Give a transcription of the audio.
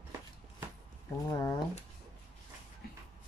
咁樣。